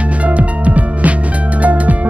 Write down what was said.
(no speech)